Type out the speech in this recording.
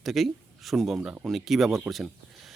থেকেই শুনবো আমরা উনি কী ব্যবহার করেছেন।